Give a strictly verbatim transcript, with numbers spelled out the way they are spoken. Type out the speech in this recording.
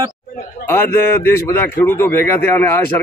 આજ દેશ બધા ખેડૂતો ભેગા થયા અને આ.